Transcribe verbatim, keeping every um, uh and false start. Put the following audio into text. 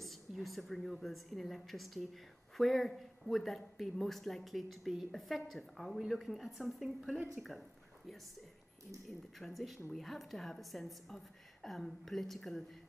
Use of renewables in electricity, where would that be most likely to be effective? Are we looking at something political? Yes, in, in the transition we have to have a sense of um, political